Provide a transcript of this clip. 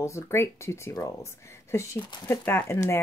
Grape Tootsie Rolls. So she put that in there.